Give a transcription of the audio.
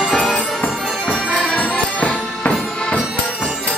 (no speech)